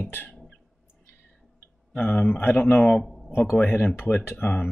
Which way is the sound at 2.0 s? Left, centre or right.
Left.